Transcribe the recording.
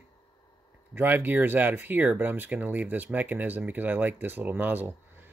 Drive gear is out of here, but I'm just going to leave this mechanism because I like this little nozzle.